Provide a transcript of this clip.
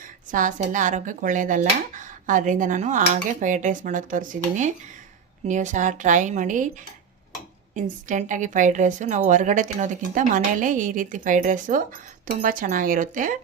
ಸಾಸೆಲ್ಲ ಆರೋಗ್ಯಕ್ಕೆ ಒಳ್ಳೆಯದಲ್ಲ. ಆದ್ದರಿಂದ ನಾನು ಹಾಗೆ ಫ್ರೈಡ್ ರೈಸ್ ಮಾಡೋದು ತೋರಿಸಿದ್ದೀನಿ. ನೀವು ಸಹ ಟ್ರೈ ಮಾಡಿ. ಇನ್ಸ್ಟೆಂಟಾಗಿ ಫ್ರೈಡ್ ರೈಸು ನಾವು ಹೊರಗಡೆ ತಿನ್ನೋದಕ್ಕಿಂತ ಮನೆಯಲ್ಲೇ ಈ ರೀತಿ ಫ್ರೈಡ್ ರೈಸು ತುಂಬ ಚೆನ್ನಾಗಿರುತ್ತೆ.